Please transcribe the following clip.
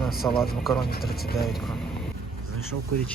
Салат з макаронів 39 крон. Знайшов курячі.